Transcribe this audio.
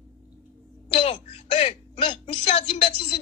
Oh, eh, men, misye a di m betiz.